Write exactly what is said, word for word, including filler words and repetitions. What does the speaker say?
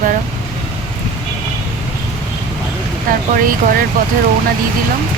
পারো। তারপর এই ঘরের পথে রওনা দিয়ে দিলাম।